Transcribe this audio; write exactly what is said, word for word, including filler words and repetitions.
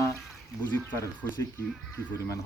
বুঝিতে পারে পয়সা কি কি পরিমাণ।